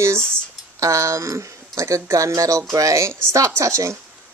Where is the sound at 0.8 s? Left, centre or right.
Right.